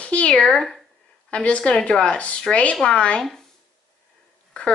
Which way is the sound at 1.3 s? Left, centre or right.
Centre.